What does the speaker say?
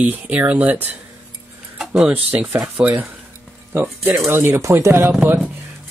The air inlet. A little interesting fact for you. Oh, didn't really need to point that out, but.